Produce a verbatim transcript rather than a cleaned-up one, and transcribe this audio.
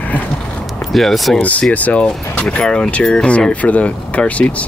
Yeah, this thing is C S L Recaro interior. Mm. Sorry for the car seats.